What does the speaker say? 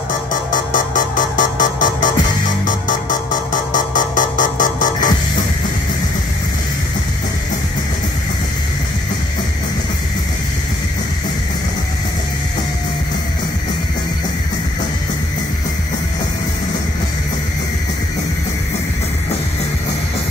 (no speech)